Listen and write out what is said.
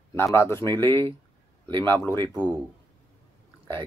600 mili 50.000. Kayak.